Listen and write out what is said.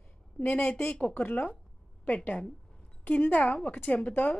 నేనైతే ఈ కుక్కర్లో పెట్టాను. కింద ఒక చెంబుతో.